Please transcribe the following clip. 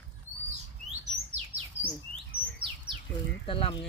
นี่ เบิ่งแต่ลำ